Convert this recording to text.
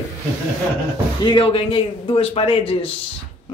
E eu ganhei duas paredes.